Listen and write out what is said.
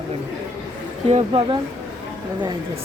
কীভাবে পাবেন?